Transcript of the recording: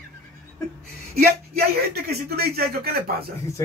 Y hay gente que si tú le dices eso, ¿qué le pasa?